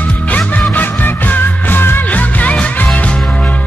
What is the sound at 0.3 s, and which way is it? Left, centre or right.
Music, left.